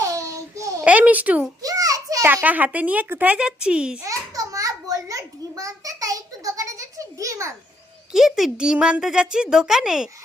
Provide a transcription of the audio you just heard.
এই মিষ্টু, কি হয়েছে? টাকা হাতে নিয়ে কোথায় যাচ্ছিস? এই তো মা বললো ডিম আনতে, তাই একটু দোকানে যাচ্ছি ডিম আনতে। কি, তুই ডিম আনতে যাচ্ছিস দোকানে?